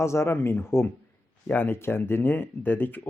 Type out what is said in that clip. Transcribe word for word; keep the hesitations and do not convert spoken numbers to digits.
Hazara minhum, yani kendini dedik.